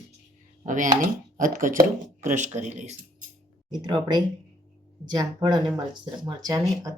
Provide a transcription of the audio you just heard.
હવે આને અધકચરું ક્રશ કરી લઈશું. મિત્રો, આપણે જામફળ અને મરચાંને.